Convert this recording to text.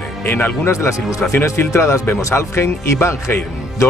En algunas de las ilustraciones filtradas vemos Alfheim y Vanheim, dos